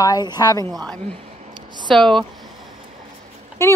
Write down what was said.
By having Lyme. So